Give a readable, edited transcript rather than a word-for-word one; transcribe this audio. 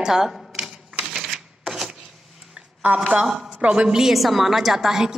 था आपका। प्रोबेबली ऐसा माना जाता है कि।